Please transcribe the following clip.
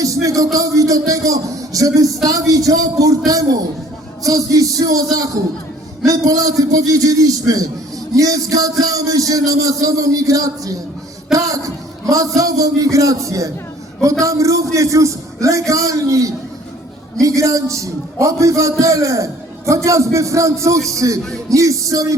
Jesteśmy gotowi do tego, żeby stawić opór temu, co zniszczyło Zachód. My, Polacy, powiedzieliśmy, nie zgadzamy się na masową migrację. Tak, masową migrację, bo tam również już legalni migranci, obywatele, chociażby francuscy, niszczą i